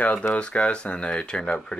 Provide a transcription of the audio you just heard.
Those guys, and they turned out pretty